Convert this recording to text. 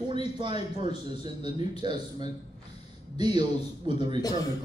25 verses in the New Testament deals with the return of